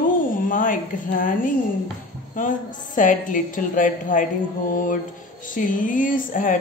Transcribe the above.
My granny, said Little Red Riding Hood. She lives at